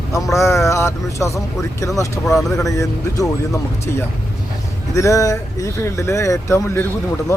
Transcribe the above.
നമ്മുടെ ആത്മവിശ്വാസം ഒരിക്കലും നഷ്ടപ്പെടാണ്ട് നിൽക്കണമെങ്കിൽ എന്ത് ജോലിയും നമുക്ക് ചെയ്യാം. ഇതിൽ ഈ ഫീൽഡിൽ ഏറ്റവും വലിയൊരു ബുദ്ധിമുട്ടെന്ന്.